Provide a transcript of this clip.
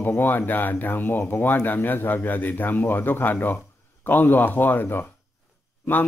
ဘဂဝတာ ဓမ္မော ဘဂဝတာ မြတ်စွာဘုရားသည် ဓမ္မော သုခတော ကောင်းစွာဟောရသော မှန်